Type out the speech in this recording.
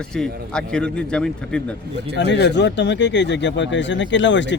આ ખેડૂતની જમીન થતી જ નથી. આની રજૂઆત તમે કઈ કઈ જગ્યા પર કરી છે અને કેટલા વર્ષથી?